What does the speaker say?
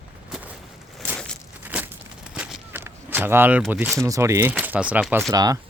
자갈 부딪히는 소리 바스락바스락.